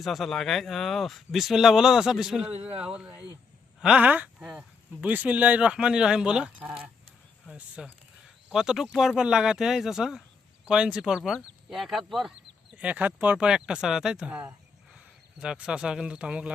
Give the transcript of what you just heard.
চাচা লাগায়। বিসমিল্লাহ বলো চাচা, বিসমিল্লাহ। হ্যাঁ হ্যাঁ, বিসমিল্লাহ রহমান রহিম বলো। হ্যাঁ। আচ্ছা, কতটুক পর পর লাগাতে হয় চাচা? কয় ইঞ্চি পর পর? এক হাত পর। এক হাত পর পর একটা চারা, তাই তো? হ্যাঁ। যাক, চাচা কিন্তু তামুক।